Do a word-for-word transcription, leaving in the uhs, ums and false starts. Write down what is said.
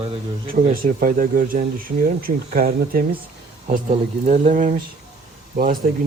Fayda görecek. Çok aşırı fayda göreceğini düşünüyorum. Çünkü karnı temiz, hastalık ilerlememiş. Bu hasta gün